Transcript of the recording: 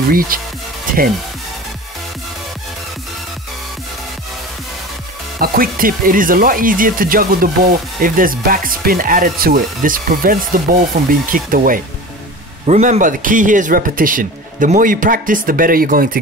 Reach 10. A quick tip, it is a lot easier to juggle the ball if there's backspin added to it. This prevents the ball from being kicked away. Remember, the key here is repetition. The more you practice, the better you're going to